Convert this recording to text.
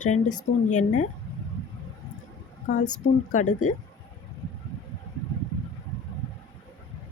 2 spoon எண்ணெய், 1/4 spoon கடுகு.